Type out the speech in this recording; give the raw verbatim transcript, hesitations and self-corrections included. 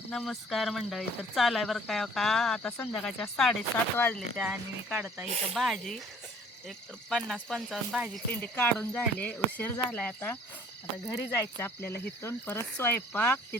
नमस्कार मंडळी, तर चालाय बरं काय का आता संध्याकाळच्या साडेसात वाजले त्या आणि मी काढता इथं भाजी. एक तर पन्नास पंचावन्न भाजी पेंडी काढून झाले, उशीर झालाय आता. आता घरी जायचं आपल्याला इथून, परत स्वयंपाक.